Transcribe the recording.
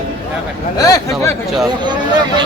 বকনা বাচ্চা।